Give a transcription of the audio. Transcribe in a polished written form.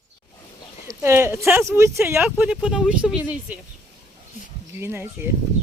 Це звуться, як вони по-научному? Гвінезі. Гвінезі.